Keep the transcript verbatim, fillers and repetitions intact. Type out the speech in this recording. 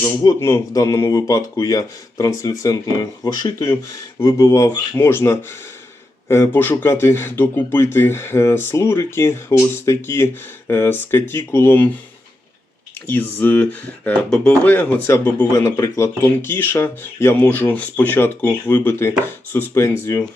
Завгодно. В даному випадку я транслюцентною вашитою вибивав. Можна е, пошукати, докупити е, слурики, ось такі е, з катікулом із Б Б В. Оця Б Б В, наприклад, тонкіша. Я можу спочатку вибити суспензію.